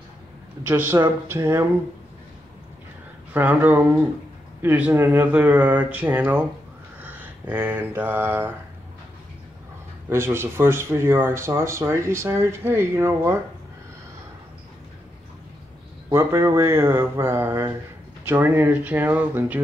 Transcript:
Just subbed to him, found him using another channel, and this was the first video I saw, so I decided, hey, you know what? What better way of joining a channel than do